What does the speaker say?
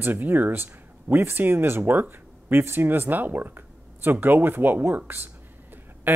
Of years, we've seen this work, we've seen this not work. So go with what works.